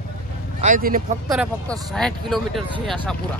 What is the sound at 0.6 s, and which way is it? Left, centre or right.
Speech, right.